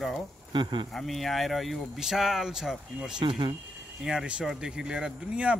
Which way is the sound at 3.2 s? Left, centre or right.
Right.